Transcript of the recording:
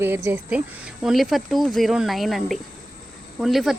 Wear చేస్తే. Only for 209 అండి. Only for.